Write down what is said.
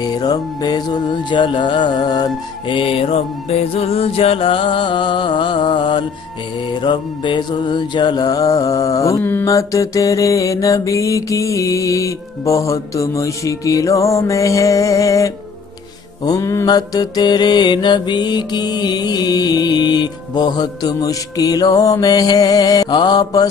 रब्बे ज़ुल जलाल, ए रब्बे ज़ुल जलाल, ए रब्बे ज़ुल जलाल। उम्मत तेरे नबी की बहुत मुश्किलों में है, उम्मत तेरे नबी की बहुत मुश्किलों में है। आपस।